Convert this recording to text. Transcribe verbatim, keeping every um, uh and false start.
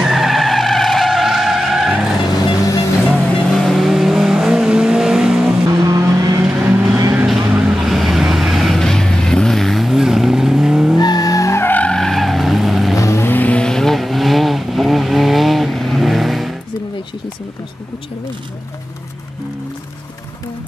Zajímavé, jak všichni jsou na tom slunku červení, že?